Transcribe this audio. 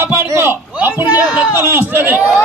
కాపాడుకో, అప్పుడు నీకు ప్రతిఫలం వస్తుంది.